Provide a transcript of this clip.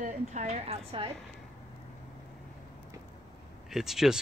The entire outside. It's just